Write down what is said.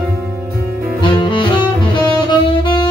(no speech)